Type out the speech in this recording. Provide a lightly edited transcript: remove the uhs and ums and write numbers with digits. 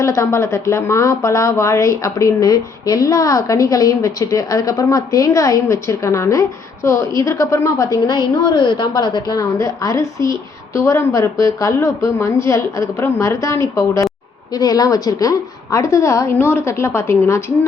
தாம்பாள தட்டில் மா, பலா, வாழை அப்படின்னு எல்லா கனிகளையும் வச்சுட்டு அதுக்கப்புறமா தேங்காயும் வச்சுருக்கேன் நான். ஸோ இதற்கப்புறமா பார்த்தீங்கன்னா இன்னொரு தாம்பாள தட்டில் நான் வந்து அரிசி, துவரம்பருப்பு, கல்லுப்பு, மஞ்சள், அதுக்கப்புறம் மருதாணி பவுடர் இதையெல்லாம் வச்சுருக்கேன். அடுத்ததாக இன்னொரு தட்டில் பார்த்தீங்கன்னா சின்ன